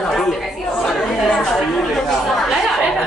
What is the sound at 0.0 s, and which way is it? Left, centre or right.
Chatter, centre.